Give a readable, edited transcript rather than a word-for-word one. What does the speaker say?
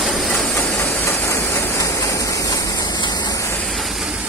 (no speech)